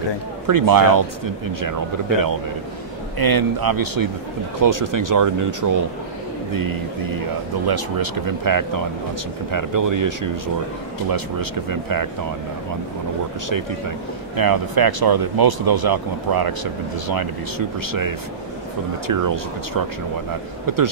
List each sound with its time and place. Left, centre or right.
0.5 s speech: right
11.7 s speech: right
13.5 s speech: right
20.6 s speech: right